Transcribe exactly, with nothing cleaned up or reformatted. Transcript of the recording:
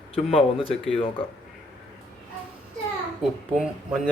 ചുമ്മാ ഒന്ന് ചെക്ക് ചെയ്ത് നോക്കാം. ഉപ്പും മഞ്ഞ.